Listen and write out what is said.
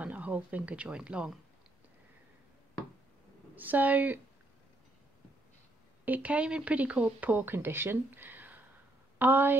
A whole finger joint long. So it came in pretty poor condition. I